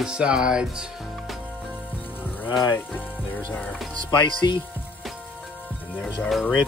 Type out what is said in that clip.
The sides. All right, there's our spicy, and there's our original.